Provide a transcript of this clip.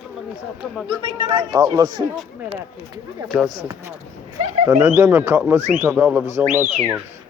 Dur bekle ben. Atlasın. Çok merak ediyorum. Bir defa Gelsin. Ya ne demek atlasın tabii abla, biz onlar için varız.